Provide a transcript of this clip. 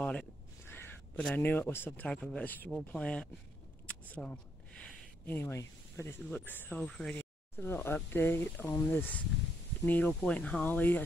Bought it, but I knew it was some type of vegetable plant. So anyway, but it looks so pretty. A little update on this needlepoint holly. I